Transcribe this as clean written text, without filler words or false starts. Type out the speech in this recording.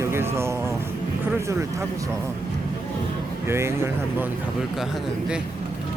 여기서 크루즈를 타고서 여행을 한번 가볼까 하는데.